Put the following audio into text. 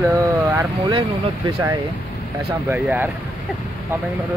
Lho, arep mulih nunut bis ae. Gak usah bayar. Pameng nunut.